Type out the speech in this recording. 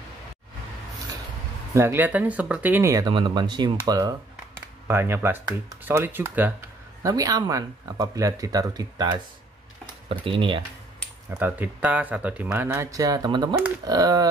Nah, kelihatannya seperti ini ya teman-teman, simple, bahannya plastik, solid juga, tapi aman apabila ditaruh di tas seperti ini ya, atau di tas atau di mana aja teman-teman.